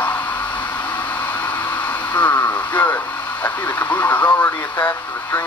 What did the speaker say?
Good. I see the caboose is already attached to the string.